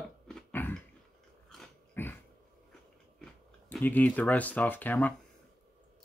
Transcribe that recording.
You can eat the rest off camera.